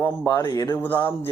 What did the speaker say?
November 20ஆம்.